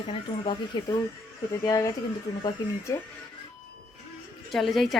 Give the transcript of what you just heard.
এখানে টুনু পাখি খেতে দেওয়া গেছে, কিন্তু টুনু পাখি নিচে। চলে যাই।